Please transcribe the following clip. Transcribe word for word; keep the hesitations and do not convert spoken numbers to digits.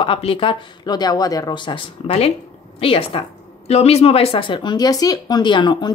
Aplicar lo de agua de rosas, ¿vale? Y ya está. Lo mismo vais a hacer un día sí, un día no. Un